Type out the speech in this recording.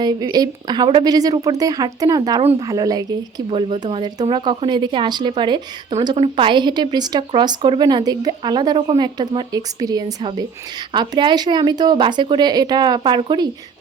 এই হাওড়া ব্রিজের উপর দিয়ে হাঁটতে না দারুণ ভালো লাগে, কি বলবো তোমাদের। তোমরা কখনো এদিকে আসলে পারে, তোমরা যখন পায়ে হেঁটে ব্রিজটা ক্রস করবে না, দেখবে আলাদা রকম একটা তোমার এক্সপিরিয়েন্স হবে। আর প্রায়শই আমি তো বাসে করে এটা পার করি।